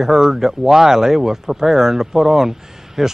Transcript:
Heard that Wiley was preparing to put on his